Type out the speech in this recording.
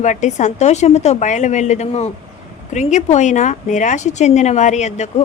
బట్టి సంతోషముతో బయలు వెళ్ళుదుము. కృంగిపోయిన నిరాశ చెందిన వారి యొద్దకు.